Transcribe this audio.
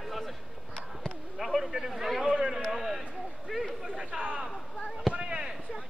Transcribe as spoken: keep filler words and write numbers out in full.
Nahoru, Kedy, nahoru jenom, jo.